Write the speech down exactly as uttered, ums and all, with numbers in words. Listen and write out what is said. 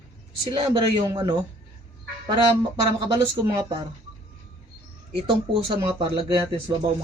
Sila ba yung ano, para para makabalos ko mga par. Itong pusa mga par, lagay natin sa babaw.